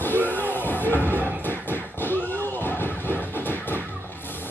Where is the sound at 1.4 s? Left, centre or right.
Left.